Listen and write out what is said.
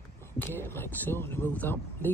Okay, like so, remove that.